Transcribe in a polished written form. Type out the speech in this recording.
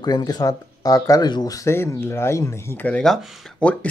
Ukraine के साथ आकर रूस से लड़ाई नहीं करेगा। और।